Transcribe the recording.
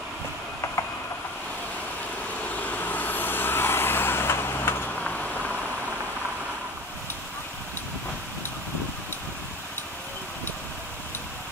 (no speech)